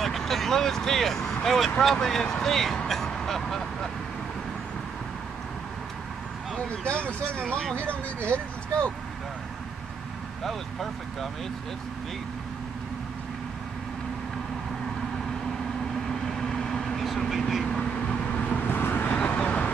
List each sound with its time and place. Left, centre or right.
0.0 s speech: centre
2.4 s vehicle: centre
6.8 s speech: left
10.4 s speech: centre
16.1 s vehicle: centre
17.6 s vehicle: centre
18.7 s vehicle: left
19.1 s vehicle: left